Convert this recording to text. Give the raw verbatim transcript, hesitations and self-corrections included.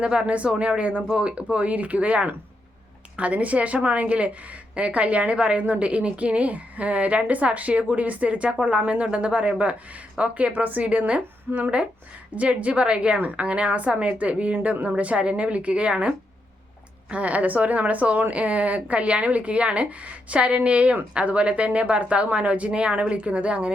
പറഞ്ഞ് സോണി അവിടെ നിന്ന് പോയി പോയിരിക്കുകയാണ്. അതിനുശേഷമാണെങ്കിൽ കല്യാണി പറയുന്നുണ്ട്, എനിക്കിനി രണ്ട് സാക്ഷിയെ കൂടി വിസ്തരിച്ചാൽ കൊള്ളാമെന്നുണ്ടെന്ന് പറയുമ്പോൾ ഓക്കെ പ്രൊസീഡ് എന്ന് നമ്മുടെ ജഡ്ജി പറയുകയാണ്. അങ്ങനെ ആ സമയത്ത് വീണ്ടും നമ്മുടെ ശരണ്യെ വിളിക്കുകയാണ്. അല്ല സോറി, നമ്മുടെ സോൺ കല്യാണി വിളിക്കുകയാണ്. ശരണ്യയെയും അതുപോലെ തന്നെ ഭർത്താവ് മനോജിനെയാണ് വിളിക്കുന്നത്. അങ്ങനെ.